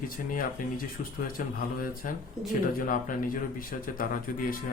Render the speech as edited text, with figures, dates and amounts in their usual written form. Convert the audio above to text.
চিকিৎসা নিয়ে আপনি নিজে সুস্থ হয়েছেন, ভালো হয়েছেন, সেটার জন্য আপনার নিজেরও বিশ্বাস যে তারা যদি এসে।